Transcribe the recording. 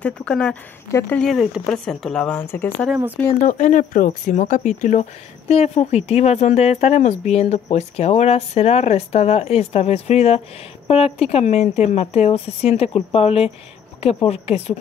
De tu canal, ya que el día de hoy te presento el avance que estaremos viendo en el próximo capítulo de Fugitivas, donde estaremos viendo pues que ahora será arrestada esta vez Frida. Prácticamente Mateo se siente culpable que porque su